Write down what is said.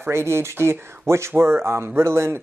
For ADHD, which were Ritalin,